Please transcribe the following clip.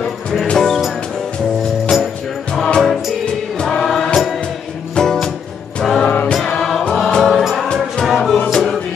Christmas. Let your heart be light. From now on, our troubles will be.